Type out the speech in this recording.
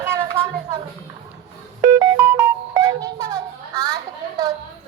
8 8।